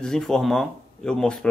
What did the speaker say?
Desenformar, eu mostro para